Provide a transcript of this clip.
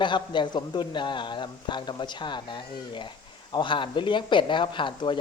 นะครับ อย่างสมดุล ทางธรรมชาตินะนี่ไงเอาห่านไปเลี้ยงเป็ดนะครับห่านตัว